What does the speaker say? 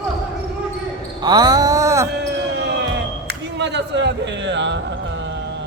아. 링 맞았어야 돼. 아.